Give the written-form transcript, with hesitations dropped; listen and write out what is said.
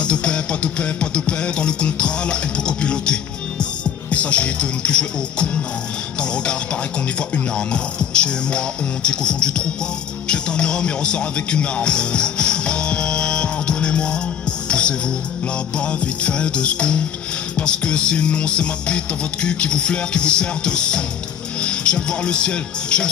Pas de paix, pas de paix, pas de paix dans le contrat, la haine pour copiloter. Il s'agit de ne plus jouer au con. Dans le regard, pareil qu'on y voit une arme. Chez moi, on dit qu'au fond du trou, quoi. Jette un homme et ressort avec une arme. Oh, pardonnez-moi, poussez-vous là-bas vite fait 2 secondes. Parce que sinon c'est ma bite dans votre cul qui vous flaire, qui vous sert de sonde. J'aime voir le ciel, j'aime.